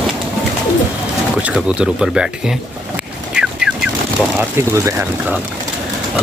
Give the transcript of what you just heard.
कुछ कबूतर ऊपर बैठ गए, बाहर थे कबूतर बाहर निकाल।